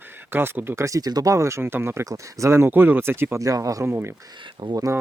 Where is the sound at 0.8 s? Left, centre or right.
Right.